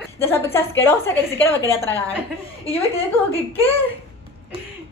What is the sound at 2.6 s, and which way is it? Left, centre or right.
Speech, centre.